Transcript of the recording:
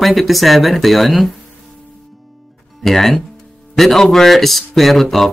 0.57, ito yon. Ayan. Then over square root of.